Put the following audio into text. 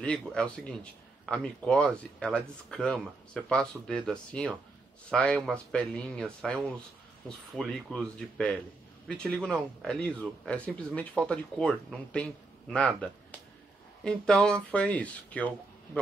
Vitiligo é o seguinte, a micose, ela descama. Você passa o dedo assim, ó, sai umas pelinhas, sai uns folículos de pele. Vitiligo não, é liso, é simplesmente falta de cor, não tem nada. Então foi isso que eu...